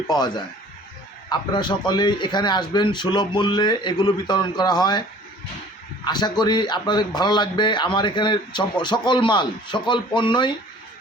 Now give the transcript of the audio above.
পাওয়া যায়। আপনারা সকলেই এখানে আসবেন, সুলভ মূল্যে এগুলো বিতরণ করা হয়। আশা করি আপনাদের ভালো লাগবে। আমার এখানে সকল মাল, সকল পণ্যই।